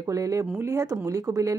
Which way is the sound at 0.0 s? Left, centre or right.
Right.